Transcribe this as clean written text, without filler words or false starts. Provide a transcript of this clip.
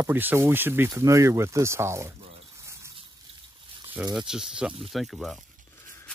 So we should be familiar with this holler. Right. So that's just something to think about.